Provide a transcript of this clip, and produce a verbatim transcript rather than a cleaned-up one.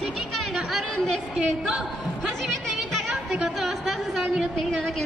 機会があるんですけど、初めて見たよって方はスタッフさんに言っていただけ。